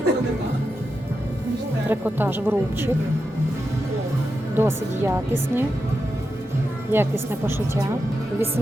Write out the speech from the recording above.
Трикотаж в рубчик. Досить якісні, якісне пошиття.